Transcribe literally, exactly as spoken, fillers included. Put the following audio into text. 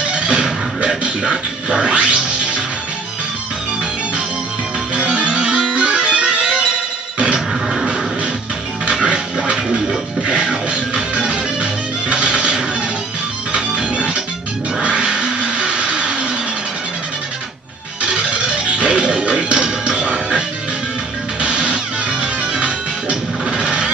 That's not funny. I thought we were pals. Stay away from the clock.